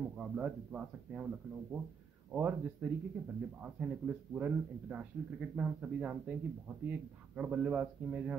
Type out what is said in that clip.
मुकाबला जितवा सकते हैं वो लखनऊ को। और जिस तरीके के बल्लेबाज हैं Nicholas Pooran, international cricket में हम सभी जानते हैं कि बहुत ही एक धाकड़ बल्लेबाज की इमेज है।